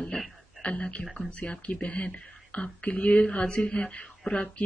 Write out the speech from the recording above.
अल्लाह के हुक्म से आपकी बहन आपके लिए हाजिर है और आपकी।